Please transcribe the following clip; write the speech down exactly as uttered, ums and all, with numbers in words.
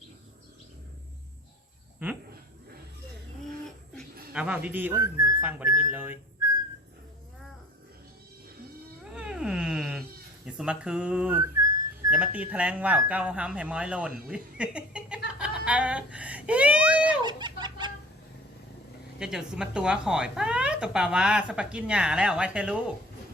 หืม เอาเว้าดีๆโอ้ยฟังบ่ได้ยินเลย อืมอย่าสุมาคือ อย่ามาตีแถลงว่าวเก้าห้ำให้ม้อยหล่นอุ้ย อิ๊ว จะเจอสุมาตัวข่อยป้าตัวปลาว่าสปากินหยาแล้วไว้เทลูก